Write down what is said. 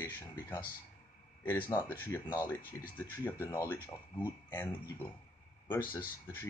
Because it is not the tree of knowledge, it is the tree of the knowledge of good and evil, versus the tree.